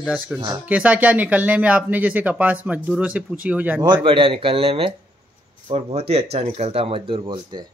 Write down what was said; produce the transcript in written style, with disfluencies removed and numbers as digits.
10 quintal. हाँ। कैसा क्या निकलने में आपने जैसे कपास मजदूरों से पूछी हो जानकारी? बहुत बढ़िया निकलने में और बहुत ही अच्छा निकलता, मजदूर बोलते हैं।